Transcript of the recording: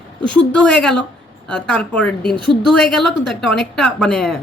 তো শুদ্ধ হয়ে গেল। তারপরের দিন শুদ্ধ হয়ে গেল, কিন্তু একটা অনেকটা মানে।